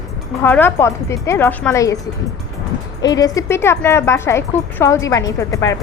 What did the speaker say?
ঘরোয়া পদ্ধতিতে রসমালাই রেসিপি। এই রেসিপিটা আপনারা বাসায় খুব সহজেই বানিয়ে ফেলতে পারবেন।